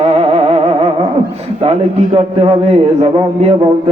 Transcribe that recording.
তাহলে কি করতে হবে? জবান দিয়ে বলতে।